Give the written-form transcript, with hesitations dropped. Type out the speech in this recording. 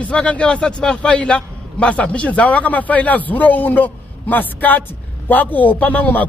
Vakange vasati vafaila masubmissions avo, vakamafaila zuro uno masikati kwakuopa mamwe.